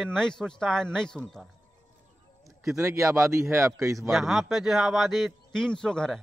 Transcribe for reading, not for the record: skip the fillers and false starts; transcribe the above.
नहीं सोचता है, नहीं सुनता है। कितने की आबादी है आपके इस वार्ड में? यहाँ पे जो है आबादी 300 घर है।